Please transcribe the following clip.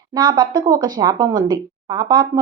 నా భర్తకు ఒక శాపం ఉంది. పాపాత్ముల.